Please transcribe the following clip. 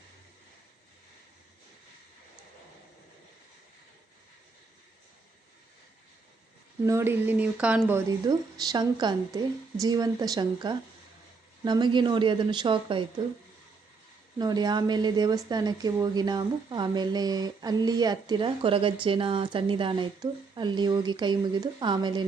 ನೋಡಿ, ಇಲ್ಲಿ ನೀವು ಕಾಣ್ಬೋದು, ಇದು ಶಂಖ ಅಂತೆ, ಜೀವಂತ ಶಂಖ. ನಮಗೆ ನೋಡಿ ಅದನ್ನು ಶಾಕ್ ಆಯಿತು ನೋಡಿ. ಆಮೇಲೆ ದೇವಸ್ಥಾನಕ್ಕೆ ಹೋಗಿ ನಾವು ಆಮೇಲೆ ಅಲ್ಲಿಯೇ ಹತ್ತಿರ ಕೊರಗಜ್ಜನ ಸನ್ನಿಧಾನ ಇತ್ತು, ಅಲ್ಲಿ ಹೋಗಿ ಕೈ ಮುಗಿದು ಆಮೇಲೆ.